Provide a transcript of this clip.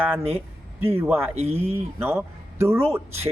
နှင့် ပြည့်ဝ၏နော်။ သူတို့ခြ